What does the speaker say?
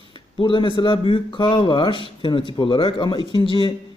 Burada mesela büyük K var fenotip olarak ama ikinci